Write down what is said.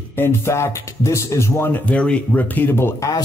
In fact, this is one very repeatable